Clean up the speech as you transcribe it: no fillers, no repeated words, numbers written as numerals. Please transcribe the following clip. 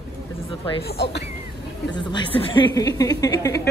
This is the place. Oh. This is the place to be.